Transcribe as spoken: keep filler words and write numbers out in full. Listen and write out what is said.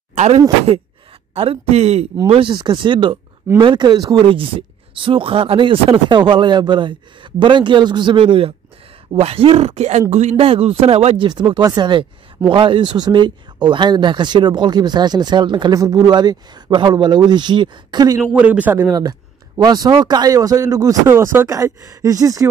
Arrintii arrintii Moises Caicedo meel kale isku wareejisay suuqan. Aniga sanadkan waa la yaabanay, barankiyaa laisku sameynaya. Wax yarkii aan gudu indhaha gududsana waa jiiftay mogta, waa seexday. Muuqaal idin soo sameeyey oo waxaan idin dhahay Caicedo boqolkiiba sagaashan iyo sagaal dhanka Liverpool u aaday, wax walba la wada heshiiyey, keli inuu u wareeg bisaa dhimina dheh. Waa soo kacay, waa soo indha guudsaday, waa soo kacay heshiiskii.